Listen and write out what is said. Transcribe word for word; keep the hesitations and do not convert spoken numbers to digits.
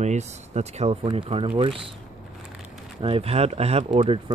Anyways, that's California Carnivores. I've had I have ordered from.